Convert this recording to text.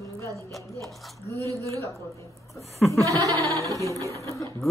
が自転で、ぐるぐるが公転。